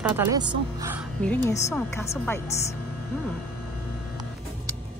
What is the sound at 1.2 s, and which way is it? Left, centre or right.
A woman's voice, centre.